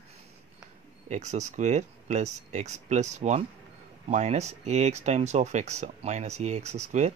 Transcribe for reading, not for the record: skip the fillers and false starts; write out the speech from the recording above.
X square plus x plus 1 minus ax times of x minus ax square.